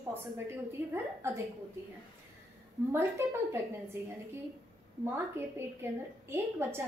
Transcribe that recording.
Possibility होती है वह अधिक होती है। मल्टीपल प्रेगनेंसी यानी कि माँ के पेट के अंदर एक बच्चा